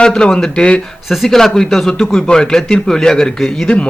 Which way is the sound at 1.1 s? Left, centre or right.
Centre.